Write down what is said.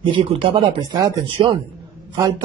Dificultad para prestar atención, falta.